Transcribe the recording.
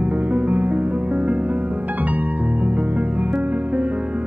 (no speech)